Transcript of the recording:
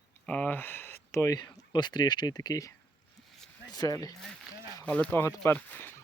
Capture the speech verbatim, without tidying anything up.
А той остріший такий сивий. Але того тепер.